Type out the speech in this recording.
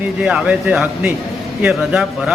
જે આવે છે હકની, એ રજા ભરા.